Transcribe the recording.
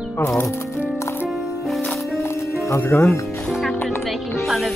Hello. How's it going? Catherine's making fun of